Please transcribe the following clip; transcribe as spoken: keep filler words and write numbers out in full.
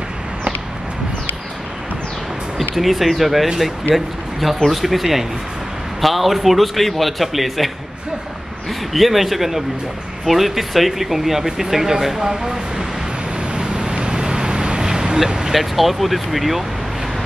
इतनी सही जगह है, लाइक यार यहाँ फ़ोटोज़ कितनी सही आएंगी। हाँ, और फ़ोटोज़ के लिए बहुत अच्छा प्लेस है। ये मेंशन करना भूल गया। फ़ोटोज़ इतनी सही क्लिक होंगी यहाँ पे, इतनी सही जगह है। That's all for this video.